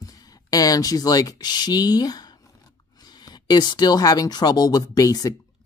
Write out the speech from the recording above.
And she's like, she is still having trouble with basic